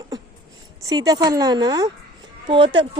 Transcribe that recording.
సీతాఫలం నాన్న. పోత.